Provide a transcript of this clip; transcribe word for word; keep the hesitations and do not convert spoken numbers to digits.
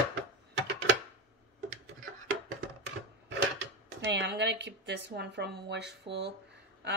Now, yeah, I'm gonna keep this one from Wishful.